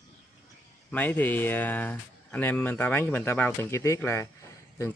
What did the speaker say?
Máy thì anh em mình ta bán cho mình ta bao từng chi tiết là từng.